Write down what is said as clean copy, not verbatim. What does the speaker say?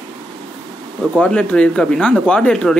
ஒரு குவாட்ரிலேட்டர் இருக்குது அப்படின்னா அந்த குவாட்ரிலேட்டருடைய